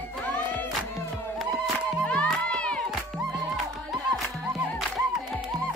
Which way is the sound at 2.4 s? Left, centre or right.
Centre.